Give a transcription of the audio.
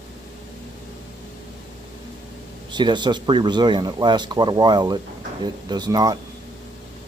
See, that stuff's pretty resilient. It lasts quite a while. It does not